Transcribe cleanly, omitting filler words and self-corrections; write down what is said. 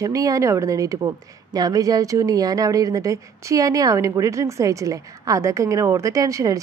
നിയാനും അവിടെ നിന്ന് എണീറ്റ് പോകും. ഞാൻ വിചാരിച്ചു നിയാൻ അവിടെ ഇരുന്നിട്ട് ചിയാനി അവനും കൂടി ഡ്രിങ്ക്സ് കഴിച്ചില്ലേ, അതൊക്കെ ഇങ്ങനെ ഓർത്ത് ടെൻഷൻ അടിച്ചു.